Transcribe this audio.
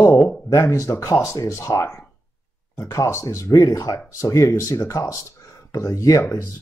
Low, that means the cost is high. The cost is really high. So here you see the cost, but the yield is